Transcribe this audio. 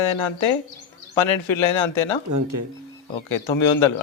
అయినా అంతే, 12 ఫీట్లు అయినా అంతేనా? అంతే. ఓకే, 900.